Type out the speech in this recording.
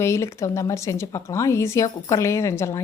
வெயிலுக்கு தகுந்த மாதிரி செஞ்சு பார்க்கலாம். ஈஸியாக குக்கர்லேயே செஞ்சிடலாம்.